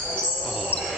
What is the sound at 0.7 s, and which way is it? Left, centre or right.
Cricket, right.